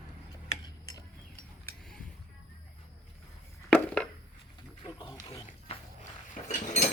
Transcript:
ของเกิน.